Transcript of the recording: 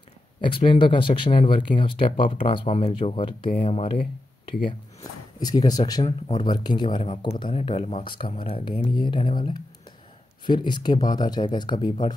Explain the construction and working of step up transformer जो होते हैं हमारे, ठीक है, इसकी कंस्ट्रक्शन और वर्किंग के बारे में आपको बताना है। 12 मार्क्स का हमारा अगेन ये रहने वाला है। फिर इसके बाद आ जाएगा इसका बी पार्ट।